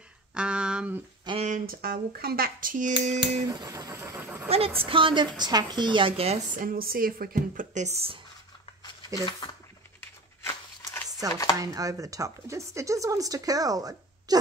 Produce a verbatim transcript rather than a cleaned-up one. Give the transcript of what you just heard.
Um, and I will come back to you when it's kind of tacky, I guess, and we'll see if we can put this bit of cellophane over the top. It just, it just wants to curl. It